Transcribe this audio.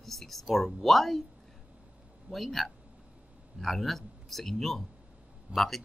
Statistics? Or why? Why not? Lalo na sa inyo. Bakit